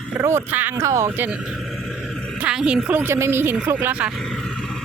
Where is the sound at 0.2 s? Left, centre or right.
Right.